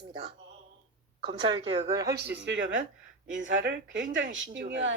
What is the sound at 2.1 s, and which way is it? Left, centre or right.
Speech, right.